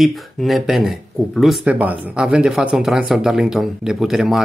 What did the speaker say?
Tip NPN, cu plus pe bază. Avem de față un tranzistor Darlington de putere mare.